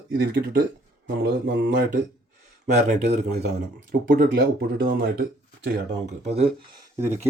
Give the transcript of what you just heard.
ഇതിലേക്കിട്ടിട്ട് നമ്മൾ നന്നായിട്ട് മാരിനേറ്റ് ചെയ്തെടുക്കണം ഈ സാധനം. ഉപ്പിട്ടിട്ടില്ല, ഉപ്പിട്ടിട്ട് നന്നായിട്ട് ചെയ്യാം കേട്ടോ നമുക്ക്. അപ്പോൾ അത് ഇതിലേക്ക്.